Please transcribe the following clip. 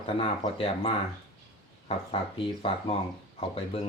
ฒนาพ่อแต้มมา ครับฝากพี่ฝากน้องเอาไปเบิ่ง